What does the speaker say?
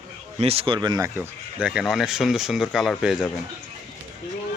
Miss করবেন না কেউ। দেখেন অনেক সুন্দর সুন্দর কালার পেয়ে যাবেন।